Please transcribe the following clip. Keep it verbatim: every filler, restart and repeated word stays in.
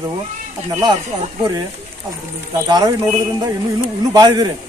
ಅದನ್ನೆಲ್ಲ ಅರ್ಥ ಅರ್ಥಕೋರಿ. ಅದು ಧಾರಾವಾಹಿ ನೋಡೋದ್ರಿಂದ ಇನ್ನೂ ಇನ್ನೂ ಇನ್ನೂ ಭಾಳ ಇದೆ ರೀ.